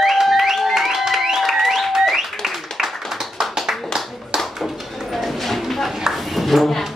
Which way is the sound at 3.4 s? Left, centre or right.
Centre.